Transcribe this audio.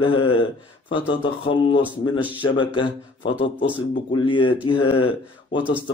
لها، فتتخلص من الشبكة فتتصل بكلياتها.